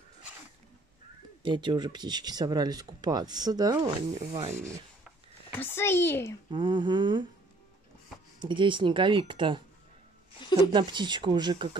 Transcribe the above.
Эти уже птички собрались купаться, да, в ванне? Пошли. Угу. Где снеговик-то? Одна птичка уже как